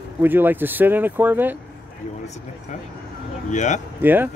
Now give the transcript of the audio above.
Would you like to sit in a Corvette? You want to sit next time? Yeah? Yeah?